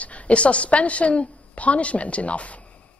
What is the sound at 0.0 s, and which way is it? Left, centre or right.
A man's voice, left.